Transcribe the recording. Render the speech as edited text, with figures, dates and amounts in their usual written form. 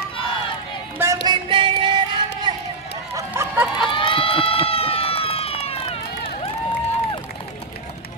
Me pinté.